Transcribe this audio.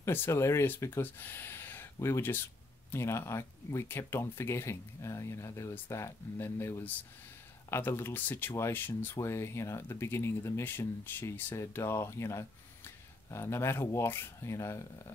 It's hilarious because we were just, you know, we kept on forgetting. You know, there was that, and then there was other little situations where, you know, at the beginning of the mission, she said, oh, you know, no matter what, you know,